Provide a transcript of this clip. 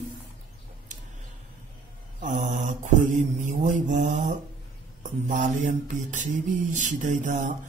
ꯑꯩꯈꯣꯏꯒꯤ ꯃꯤꯑꯣꯏꯕ ꯃꯥꯂꯦꯝ ꯄ꯭ꯔꯤꯊꯤꯕꯤꯁꯤꯗꯩꯗ।